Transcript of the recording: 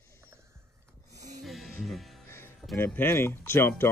And then Penny jumped